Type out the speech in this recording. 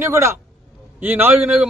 కూడా ఈ 4